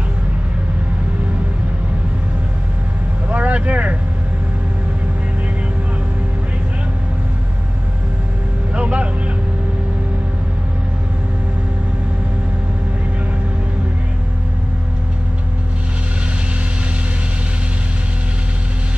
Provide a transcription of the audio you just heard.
About right there. No, about.